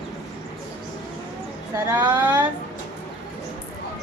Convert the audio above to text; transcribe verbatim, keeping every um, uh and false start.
સરસ.